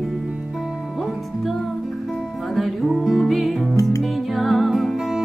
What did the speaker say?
Вот так она любит меня.